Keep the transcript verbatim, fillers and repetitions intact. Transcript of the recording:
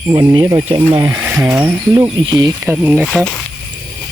วันนี้เราจะมาหาลูกหยีกันนะครับ